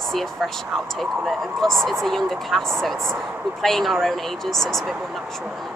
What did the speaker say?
See a fresh outtake on it, and plus it's a younger cast, so we're playing our own ages, so it's a bit more natural and